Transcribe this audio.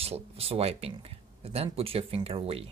Swiping. Then put your finger away.